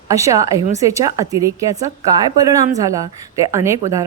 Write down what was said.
अशा अहिंसेच्या अतिरेक्याचा काय परिणाम झाला ते अनेक उदाहरण.